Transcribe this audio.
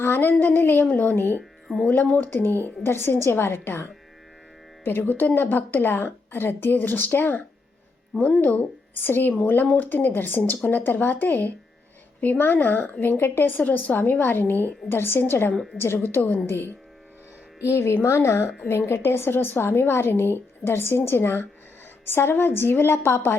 ఆనంద నిలయంలోని మూలమూర్తిని దర్శించేవారట. పెరుగుతున్న భక్తుల రద్దీ దృష్ట్యా ముందు శ్రీ మూలమూర్తిని దర్శించుకున్న తర్వాతే విమాన వెంకటేశ్వర స్వామి వారిని దర్శించడం జరుగుతూ ఉంది. ఈ విమాన వెంకటేశ్వర స్వామి వారిని దర్శించిన సర్వజీవుల పాపాలు.